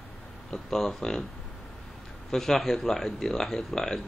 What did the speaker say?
الطرفين. فش راح يطلع عندي؟ راح يطلع عندي.